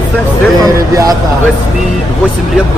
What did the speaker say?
Стефан, Ребята. 8 лет.